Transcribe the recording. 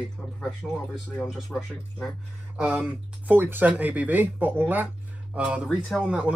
Unprofessional, obviously I'm just rushing now. 40% ABV, bottle that. The retail on that one